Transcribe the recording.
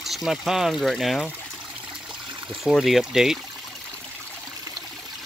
It's my pond right now, before the update.